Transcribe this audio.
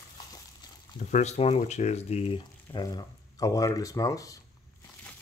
The first one, which is a wireless mouse.